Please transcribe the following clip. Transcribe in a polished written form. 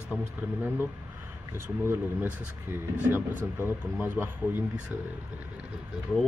Estamos terminando. Es uno de los meses que se han presentado con más bajo índice de robo.